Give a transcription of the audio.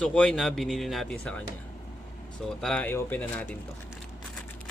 Coin na binili natin sa kanya. So tara, i-open na natin to.